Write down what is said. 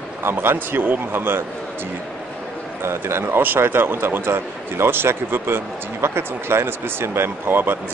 Am Rand hier oben haben wir den Ein- und Ausschalter und darunter die Lautstärkewippe. Die wackelt so ein kleines bisschen beim Power-Button.